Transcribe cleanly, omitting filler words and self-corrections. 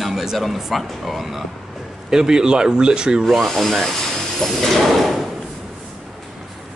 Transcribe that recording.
Number, is that on the front or on the... It'll be like literally right on that.